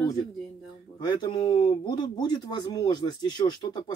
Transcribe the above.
Будет. В день, да, уборка. Поэтому будет возможность еще что-то.